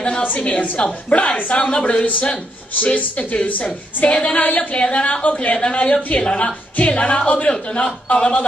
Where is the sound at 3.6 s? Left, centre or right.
Left.